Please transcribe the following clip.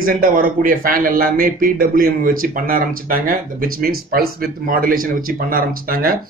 ரீசெண்டாக வரக்கூடிய ஃபேன் எல்லாமே PWM வச்சு பண்ண ஆரம்பிச்சிட்டாங்க. Which means pulse width modulation வச்சு பண்ண ஆரம்பிச்சிட்டாங்க.